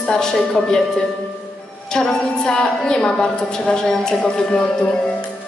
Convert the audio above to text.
Starszej kobiety. Czarownica nie ma bardzo przerażającego wyglądu.